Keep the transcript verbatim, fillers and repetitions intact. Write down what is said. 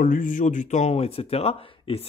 L'usure du temps, et cetera. Et